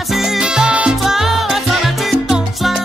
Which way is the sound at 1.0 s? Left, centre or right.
Centre.